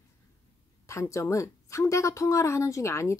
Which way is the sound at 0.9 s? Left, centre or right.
Left.